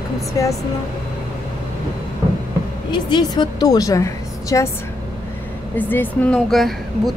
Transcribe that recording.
Связано. И здесь вот тоже. Сейчас здесь много.